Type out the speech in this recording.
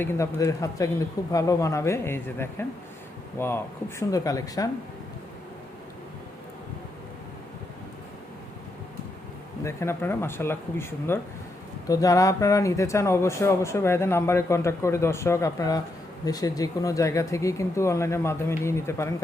কিন্তু আপনাদের হাতটা কিন্তু খুব ভালো বানাবে। এই যে দেখেন, ওয়াও, খুব সুন্দর কালেকশান। দেখেন আপনারা, মাশাআল্লাহ খুবই সুন্দর। তো যারা আপনারা নিতে চান অবশ্যই অবশ্যই ভাইদের নাম্বারে কন্ট্যাক্ট করে দর্শক আপনারা দেশের যে কোনো জায়গা থেকেই কিন্তু অনলাইনের মাধ্যমে নিয়ে নিতে পারেন।